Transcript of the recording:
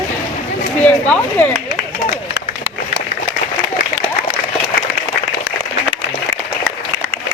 బాగుంది.